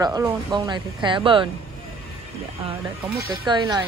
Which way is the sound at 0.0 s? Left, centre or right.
Centre.